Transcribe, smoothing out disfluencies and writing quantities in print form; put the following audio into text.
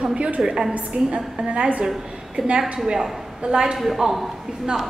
Computer and skin analyzer connect well, the light will on. If not,